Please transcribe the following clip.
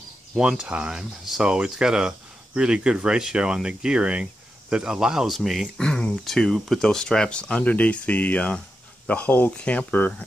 one time. So it's got a really good ratio on the gearing that allows me to put those straps underneath the whole camper.